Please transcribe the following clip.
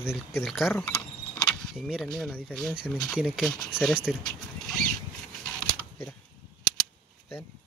Del carro. Y miren, miren la diferencia, miren, tiene que hacer esto. Mira. ¿Ven?